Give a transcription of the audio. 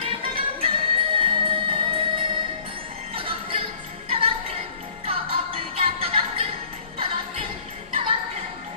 届く届くコープが届く届く届く。